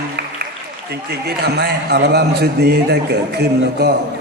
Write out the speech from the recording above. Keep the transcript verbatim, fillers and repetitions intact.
จริงๆที่ทำให้อัลบั้มชุดนี้ได้เกิดขึ้นแล้วก็